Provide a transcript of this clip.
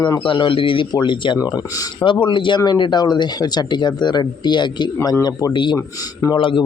നമുക്ക് നല്ല രീതിയിൽ പൊള്ളിക്കാമെന്ന് പറഞ്ഞു. അപ്പോൾ പൊള്ളിക്കാൻ വേണ്ടിയിട്ട് അവൾ ഒരു ചട്ടിക്കകത്ത് റെഡിയാക്കി മഞ്ഞപ്പൊടിയും മുളക്.